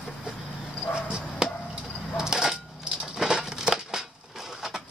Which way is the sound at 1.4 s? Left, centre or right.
Centre.